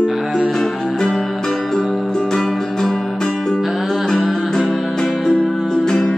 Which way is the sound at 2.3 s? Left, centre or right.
Centre.